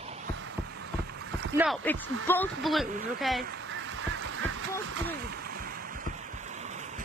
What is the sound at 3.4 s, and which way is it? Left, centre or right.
Goose, right.